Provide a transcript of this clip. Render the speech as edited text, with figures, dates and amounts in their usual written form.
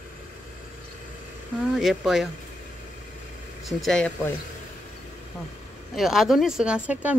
아, 예뻐요. 진짜 예뻐요. 아도니스가 색감이.